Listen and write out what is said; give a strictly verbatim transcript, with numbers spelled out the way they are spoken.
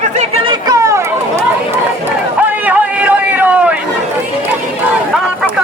গেলি কই? হই হই রই রই। দালাল।